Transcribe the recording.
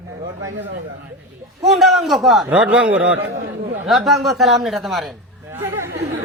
কোনটা ভাঙবো কন? রড ভাঙবো, রড। রড ভাঙবো, তাহলে আপনি এটাতে মারেন।